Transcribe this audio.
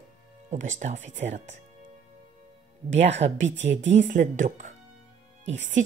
Обеща офицерът. Бяха бити един след друг. И всички.